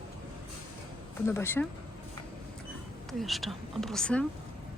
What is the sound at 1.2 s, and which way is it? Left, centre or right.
Speech, centre.